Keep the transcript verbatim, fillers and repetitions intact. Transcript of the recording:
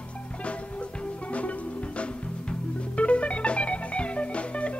(no speech)